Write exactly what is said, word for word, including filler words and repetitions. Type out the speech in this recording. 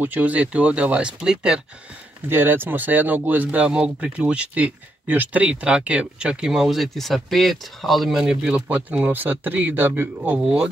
Uzeti ovdje ovaj splitter gdje recimo sa jednog U S B-a mogu priključiti još tri trake, čak ima uzeti sa pet, ali meni je bilo potrebno sa tri da bi ovu ovdje.